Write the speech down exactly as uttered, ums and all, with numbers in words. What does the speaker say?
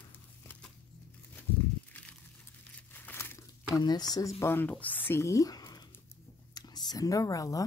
And this is bundle C, Cinderella.